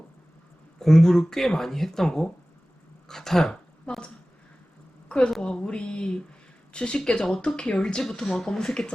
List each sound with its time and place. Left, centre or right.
0.8 s speech: centre
5.0 s a sound: left
5.4 s speech: left
8.2 s speech: centre